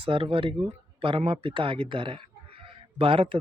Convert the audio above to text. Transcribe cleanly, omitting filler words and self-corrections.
ಸರ್ವರಿಗೂ ಪರಮಪಿತ ಆಗಿದ್ದಾರೆ. ಭಾರತದ.